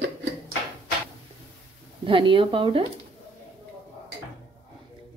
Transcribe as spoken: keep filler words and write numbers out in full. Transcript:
धनिया पाउडर।